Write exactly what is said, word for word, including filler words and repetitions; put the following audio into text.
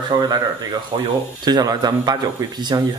稍微来点这个蚝油。接下来咱们八角、桂皮、香叶。